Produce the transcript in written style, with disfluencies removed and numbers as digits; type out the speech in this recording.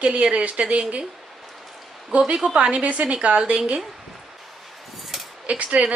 के लिए रेस्ट देंगे। गोभी को पानी में से निकाल देंगे। एक स्ट्रेनर।